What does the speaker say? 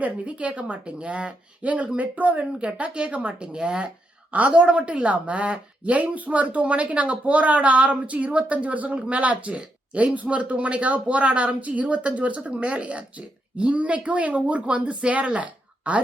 நிதி கேட்க மாட்டீங்க. எங்களுக்கு மெட்ரோ வேணும்னு கேட்டா கேட்க மாட்டீங்க. அதோட மட்டும் இல்லாம எய்ம்ஸ் மருத்துவமனைக்கு நாங்க போராட ஆரம்பிச்சு 25 வருஷங்களுக்கு மேல ஆச்சு. எய்ம்ஸ் மருத்துவமனைக்காக போராட ஆரம்பிச்சு 25 வருஷத்துக்கு மேலே ஆச்சு. இன்னைக்கும் எங்க ஊருக்கு வந்து சேரல.